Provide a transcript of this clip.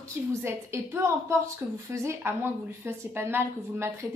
Qui vous êtes. Et peu importe ce que vous faisiez, à moins que vous lui fassiez pas de mal, que vous le maltraitez.